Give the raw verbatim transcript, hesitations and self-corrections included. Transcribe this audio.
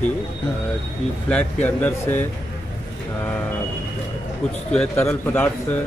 थी कि फ्लैट के अंदर से आ, कुछ जो है तरल पदार्थ।